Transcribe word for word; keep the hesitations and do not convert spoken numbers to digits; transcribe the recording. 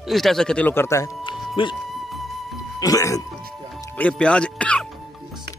इस टाइप से खेती लोग करता है। ये प्याज।